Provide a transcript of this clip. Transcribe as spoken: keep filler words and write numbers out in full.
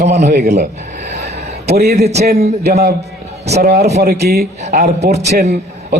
সমান হয়ে গেল। পরিয়ে দিচ্ছেন জনাব সরোয়ার ফারুকী আর পড়ছেন।